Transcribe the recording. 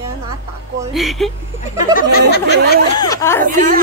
Así.